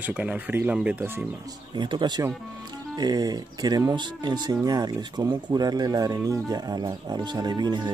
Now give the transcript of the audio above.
Su canal Freeland Betas y más. En esta ocasión queremos enseñarles cómo curarle la arenilla a los alevines de